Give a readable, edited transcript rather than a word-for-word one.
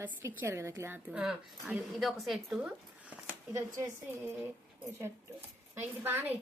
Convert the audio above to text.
First ఇచ్చారు కదా cloth. ఇది ఒక సెట్టు. ఇది వచ్చేసి షర్టు. ఇది బాగానే.